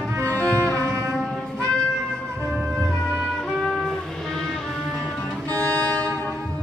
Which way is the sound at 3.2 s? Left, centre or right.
Centre.